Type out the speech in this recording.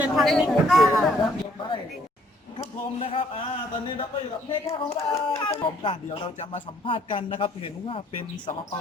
ครับผมนะครับตอนนี้เราก็อยู่กับเมฆาของเราผมค่ะเดี๋ยวเราจะมาสัมภาษณ์กันนะครับ เห็นว่าเป็นซาลาเปา